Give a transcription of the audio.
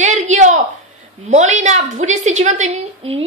Sergio Molina w 29.